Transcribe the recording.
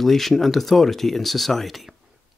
And authority in society.